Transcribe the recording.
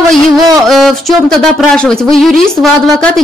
Его в чем-то допрашивать? Вы юрист, вы адвокат.